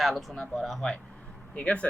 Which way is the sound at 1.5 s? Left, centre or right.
Left.